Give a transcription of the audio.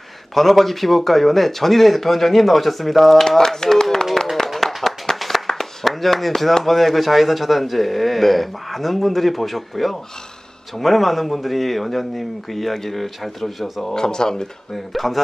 바노바기 피부과 의원의 전희대 대표원장님 나오셨습니다. 박수. 원장님, 지난번에 그 자외선 차단제 네. 많은 분들이 보셨고요. 정말 많은 분들이 원장님 그 이야기를 잘 들어주셔서 감사합니다. 네, 감사.